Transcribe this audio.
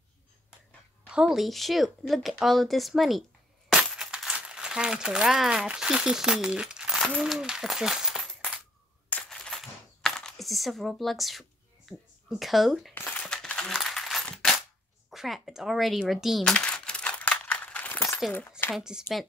Holy shoot, look at all of this money. Time to rob. Hee hee hee. What's this? Is this a Roblox code? Crap, it's already redeemed. But still, time to spend.